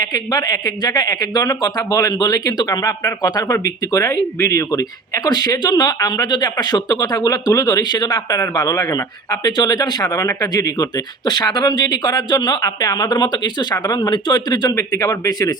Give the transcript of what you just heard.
এক একবার এক এক জায়গায় এক এক ধরনের কথা বলেন বলে কিন্তু আমরা আপনার কথার উপর ভিত্তি করেই ভিডিও করি। এখন সেজন্য আমরা যদি আপনার সত্য কথাগুলো তুলে ধরি, সেজন্য আপনার আর ভালো লাগে না, আপনি চলে যান সাধারণ একটা জিডি করতে। তো সাধারণ জিডি করার জন্য আপনি আমাদের মতো কিছু সাধারণ মানে 34 জন ব্যক্তিকে আবার বেছে নিচ্ছেন।